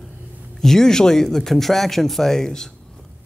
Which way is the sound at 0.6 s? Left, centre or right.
Centre.